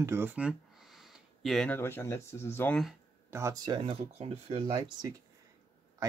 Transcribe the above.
Dürfen. Ihr erinnert euch an letzte Saison, da hat es ja in der Rückrunde für Leipzig.